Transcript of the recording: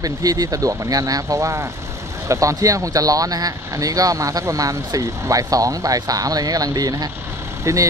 เป็นที่ที่สะดวกเหมือนกันนะฮะเพราะว่าแต่ตอนเที่ยงคงจะร้อนนะฮะอันนี้ก็มาสักประมาณ4 บ่าย 2บ่าย 3อะไรเงี้ยกำลังดีนะฮะ ที่นี่